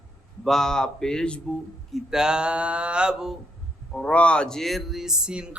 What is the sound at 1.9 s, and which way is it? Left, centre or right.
Speech, centre.